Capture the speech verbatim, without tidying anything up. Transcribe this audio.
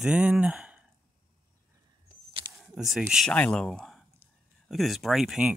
Then, let's say Shiloh. Look at this bright pink.